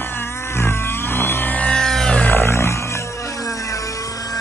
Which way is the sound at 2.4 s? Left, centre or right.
Left.